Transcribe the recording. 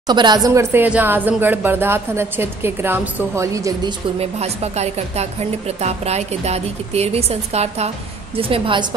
खबर आजमगढ़ से है, जहां आजमगढ़ बरदहा थाना क्षेत्र के ग्राम सोहौली जगदीशपुर में भाजपा कार्यकर्ता अखंड प्रताप राय के दादी के 13वीं संस्कार था, जिसमें भाजपा